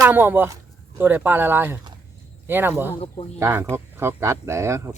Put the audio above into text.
กลางมองบ่ตัวได้ปลาละลายฮะ แนะนำบ่ มองกับพวงแห ก้างเขากัดแหละเขา